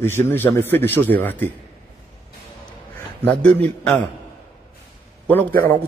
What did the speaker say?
Et je n'ai jamais fait de choses ratées. Na 2001 wana kutaka.